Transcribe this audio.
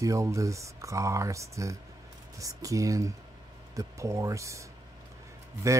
See all the scars, the skin, the pores.